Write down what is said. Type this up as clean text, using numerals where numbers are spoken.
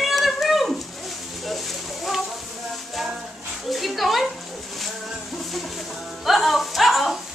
Another room. Keep going. Uh-oh, uh-oh.